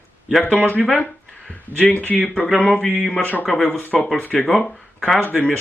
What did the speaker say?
Jak to możliwe? Dzięki programowi Marszałka Województwa Opolskiego każdy